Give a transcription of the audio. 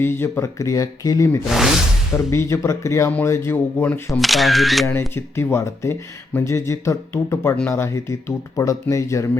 बीज प्रक्रिया केली मित्रांनो, तर बीज प्रक्रियामुळे जी उगवण क्षमता आहे बियाण्याची ती वाढते. म्हणजे जिथं तूट पडणार आहे ती तूट पडत नाही.